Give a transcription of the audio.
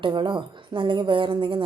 കളോ അല്ലെങ്കിൽ വേറെ എന്തെങ്കിലും.